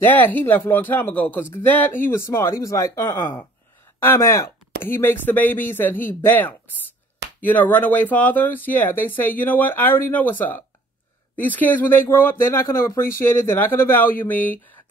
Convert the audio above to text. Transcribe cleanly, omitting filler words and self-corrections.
Dad, he left a long time ago because Dad, he was smart. He was like, I'm out. He makes the babies and he bounce. You know, runaway fathers. Yeah, they say, you know what? I already know what's up. These kids, when they grow up, they're not going to appreciate it. They're not going to value me.